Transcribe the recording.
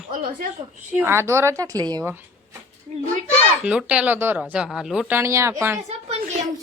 ઓલો છે તો. આ દોરો ક્યાંથી લઈ આવ્યો? લૂંટેલો દોરો જો, આ લૂંટણિયા પણ. 56 ગેમ.